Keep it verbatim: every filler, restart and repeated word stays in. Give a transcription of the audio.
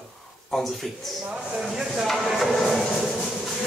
on the friends.